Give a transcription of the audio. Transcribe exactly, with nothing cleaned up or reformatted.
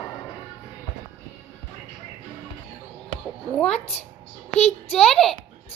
What? He did it!